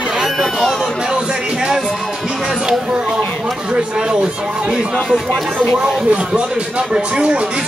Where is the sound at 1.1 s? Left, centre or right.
Right.